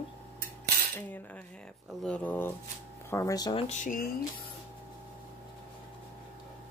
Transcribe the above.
And I have a little Parmesan cheese.